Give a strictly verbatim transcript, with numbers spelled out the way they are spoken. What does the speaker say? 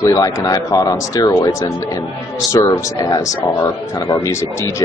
Like an iPod on steroids and, and serves as our kind of our music D J.